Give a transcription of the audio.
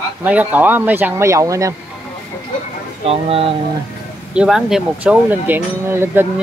Máy cắt cỏ, máy xăng, máy dầu anh em. Còn với bán thêm một số linh kiện linh tinh.